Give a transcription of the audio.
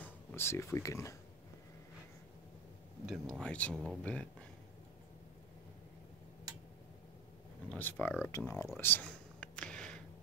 Let's see if we can dim the lights a little bit. And let's fire up the Nautilus.